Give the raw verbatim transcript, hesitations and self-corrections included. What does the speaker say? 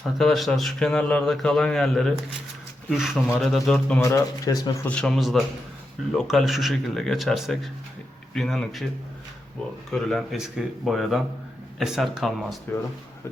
Arkadaşlar, şu kenarlarda kalan yerleri üç numara ya da dört numara kesme fırçamızla lokal şu şekilde geçersek inanın ki bu görülen eski boyadan eser kalmaz diyorum.